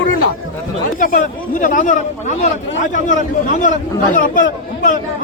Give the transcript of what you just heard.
150, 100, 400, 400, 500, 400, 450, 50.